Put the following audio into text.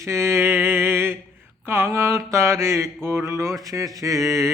কাঙাল তারে করলো শেষে।